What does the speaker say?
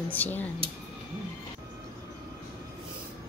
Yan.